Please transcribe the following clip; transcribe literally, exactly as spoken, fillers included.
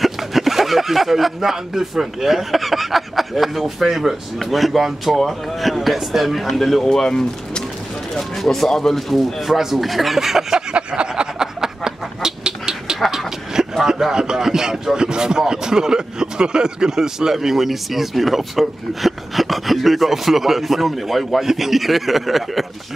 Don't make him tell you nothing different, yeah? They're little favourites. When you go on tour, he gets them and the little, um, what's the other little frazzles, you know? Nah, nah, nah, nah, I'm joking. I'm Mark, I'm joking. Flodan's gonna slap me when he sees me now. Big up Flodan. Why are you filming it? Why, why are you filming it? Yeah.